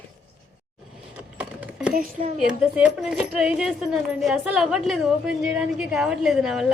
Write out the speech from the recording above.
ఎంతసేపు నుంచి ట్రై చేస్తున్నానండి, అసలు అవ్వట్లేదు, ఓపెన్ చేయడానికి కావట్లేదు నా వల్ల.